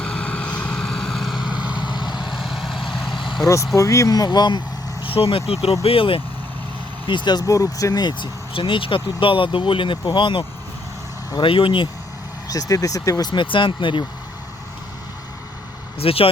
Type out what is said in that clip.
Розповім вам, що ми тут робили після збору пшениці. Пшеничка тут дала доволі непогано, в районі 68 центнерів. Звичайно,